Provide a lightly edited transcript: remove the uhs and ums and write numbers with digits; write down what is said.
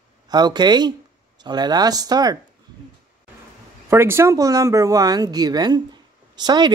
Okay, so let us start. For example number 1 given, side